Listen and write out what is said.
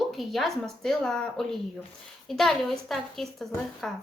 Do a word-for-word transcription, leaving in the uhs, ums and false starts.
Руки я змастила олією. І далі ось так тісто злегка.